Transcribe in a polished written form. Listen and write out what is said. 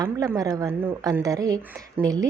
ಆಮ್ಲ ಮರವನ್ನು ಅಂದರೆ ನೆಲ್ಲಿ.